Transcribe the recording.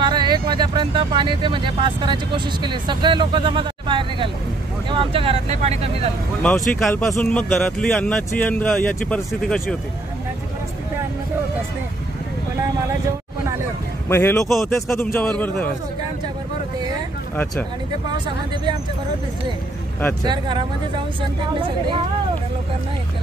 12-1 वाजेपर्यंत पाणी ते म्हणजे पास करायची कोशिश केली. सगळे लोक जमा झाले, बाहेर निघाले, तेव्हा आमच्या घरातले पाणी कमी झालं. मावशी, कालपासून मग घरातली अन्नाची आणि याची परिस्थिती कशी होती? अन्नाची परिस्थिती, अन्न तर होतच नाही, पण आम्हाला जेवण पण आले होते. मग हे लोक होतेच का तुमच्या बरोबर तेव्हा? होते, आमच्या बरोबर होते. आणि ते पावसामध्ये बी आमच्या बरोबर भिजले. घरामध्ये जाऊन सण त्यांनी सगळे त्या लोकांना हे केलं.